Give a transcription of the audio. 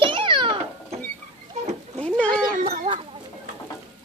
Nina.